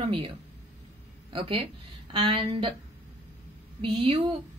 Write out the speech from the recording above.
From you. Okay, and you